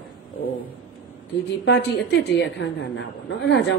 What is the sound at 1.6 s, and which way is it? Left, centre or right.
A woman's voice, left.